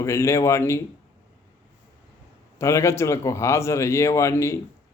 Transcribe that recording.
వెళ్ళేవాడిని, తరగతులకు హాజరయ్యేవాడిని.